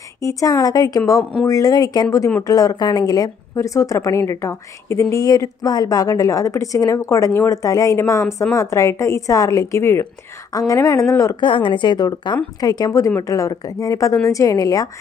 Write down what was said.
ഈ ചാള കഴിക്കുമ്പോൾ മുള്ള് കഴിക്കാൻ ബുദ്ധിമുട്ടുള്ളവർക്കാണെങ്കിൽ ഒരു സൂത്രപ്പണി ഉണ്ട് കേട്ടോ. ഇതിൻ്റെ ഈ ഒരു വാൽഭാഗം ഉണ്ടല്ലോ, അത് പിടിച്ചിങ്ങനെ കുടഞ്ഞു കൊടുത്താൽ അതിൻ്റെ മാംസം മാത്രമായിട്ട് ഈ ചാറിലേക്ക് വീഴും. അങ്ങനെ വേണമെന്നുള്ളവർക്ക് അങ്ങനെ ചെയ്ത് കൊടുക്കാം, കഴിക്കാൻ ബുദ്ധിമുട്ടുള്ളവർക്ക്. ഞാനിപ്പോൾ അതൊന്നും ചെയ്യണില്ല.